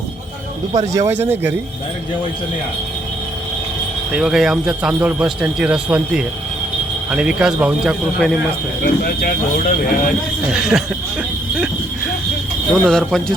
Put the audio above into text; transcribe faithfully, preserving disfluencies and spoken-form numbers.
दुपारी जेवायचं नाही घरी? डायरेक्ट जेवायचं नाही आज. ते बघा, ही आमच्या चांदवड बस स्टँडची रसवंती आहे आणि विकास भाऊंच्या कृपेने मस्त आहे. रसाच्या गोड व्याज. दोन हजार पंचवीस.